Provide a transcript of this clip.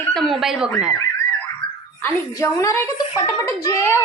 एक तर मोबाईल बघणार आणि जेवणार आहे का तू? पटपट जेव.